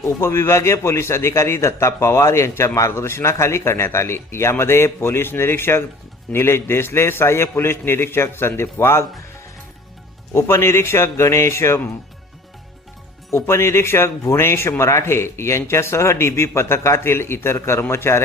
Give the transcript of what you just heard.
उपविभागीय पोलीस अधिकारी दत्ता पवार यांच्या मार्गदर्शनाखाली करण्यात आली. यामध्ये पोलीस निरीक्षक निलेश देसले, सहाय्यक पोलीस निरीक्षक संदीप वाघ, उपनिरीक्षक भुवनेश मराठे यांच्यासह डीबी पथकातील इतर कर्मचाऱ्यांनी.